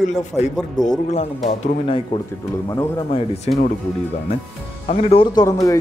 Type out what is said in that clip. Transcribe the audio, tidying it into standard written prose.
Fibre ഡോറുകളാണ് ബാത്റൂമിനായി കൊടുത്തിട്ടുള്ളത്. മനോഹരമായ ഡിസൈനോട് കൂടിയതാണ്. അങ്ങനെ ഡോർ തുറന്നു.